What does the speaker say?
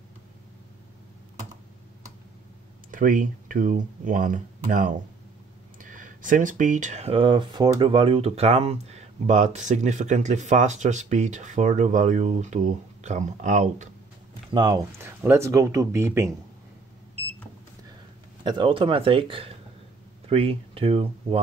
3, 2, 1, now. Same speed for the value to come, but significantly faster speed for the value to come out. Now, let's go to beeping. At automatic, 3, 2, 1.